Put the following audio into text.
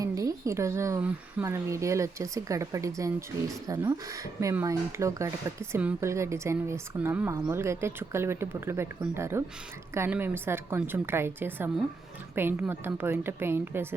అండి, ఈరోజు మన వీడియోలో వచ్చేసి గడప డిజైన్ చూపిస్తాను. మేము మా ఇంట్లో గడపకి సింపుల్గా డిజైన్ వేసుకున్నాం. మామూలుగా అయితే చుక్కలు పెట్టి బొట్లు పెట్టుకుంటారు, కానీ మేము ఈసారి కొంచెం ట్రై చేసాము. పెయింట్ మొత్తం పోయింటే పెయింట్ వేసేసి.